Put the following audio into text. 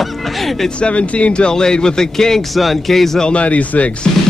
It's 17 till 8 with the Kinks on KZL 96.